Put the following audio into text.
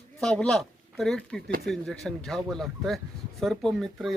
चावला तर एक TTचं इंजेक्शन घ्यावं लागतंय. सर्पमित्र.